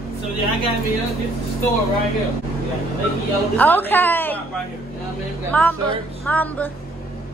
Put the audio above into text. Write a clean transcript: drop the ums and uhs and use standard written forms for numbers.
So yeah, I got me up this store right here. We got the Lady Yellow. This Okay. Right here. You know what I mean? We got Mamba, Mamba.